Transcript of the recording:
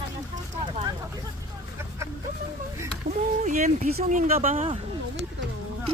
어머, 얜 비송인가 봐. 너무 예쁘다.